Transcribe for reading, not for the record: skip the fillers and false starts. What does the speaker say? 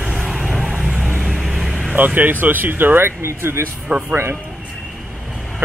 Okay, so she directed me to this, her friend.